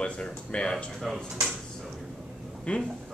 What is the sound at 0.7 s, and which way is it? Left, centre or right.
Speech, centre.